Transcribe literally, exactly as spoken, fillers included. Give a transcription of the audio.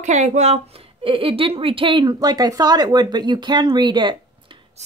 Okay, well, it, it didn't retain like I thought it would, but you can read it.